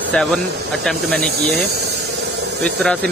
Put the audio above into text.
7 attempt मैंने किए हैं। तो इस तरह से।